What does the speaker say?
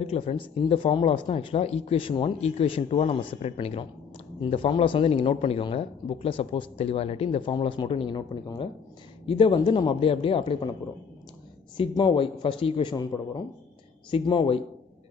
இருக்குல்ல ஃப்ரெண்ட்ஸ், இந்த ஃபார்முலாஸ் தான் ஆக்சுவலாக ஈக்குவேஷன் 1 ஈக்குவேஷன் 2வாக நம்ம செப்பரேட் பண்ணிக்கிறோம். இந்த ஃபார்முலாஸ் வந்து நீங்கள் நோட் பண்ணிக்கோங்க. புக்கில் சப்போஸ் தெளிவாக இல்லாட்டி இந்த ஃபார்முலாஸ் மட்டும் நீங்கள் நோட் பண்ணிக்கோங்க. இதை வந்து நம்ம அப்படியே அப்படியே அப்ளை பண்ண போகிறோம். Sigma Y first equation 1 போட போகிறோம். Sigma Y.